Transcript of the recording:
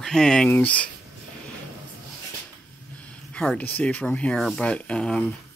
Hangs. Hard to see from here, but